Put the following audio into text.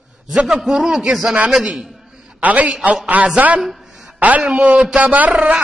ځکه کورونو کې زنانه دي هغه او اذان المعتبر.